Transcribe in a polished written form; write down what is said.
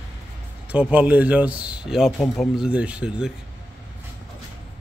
Toparlayacağız. Yağ pompamızı değiştirdik.